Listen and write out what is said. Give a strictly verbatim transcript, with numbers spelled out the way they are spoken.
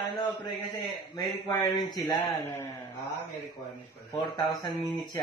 Ano, pre, kasi may requirement sila na Ah, may requirements pala. four thousand minutes.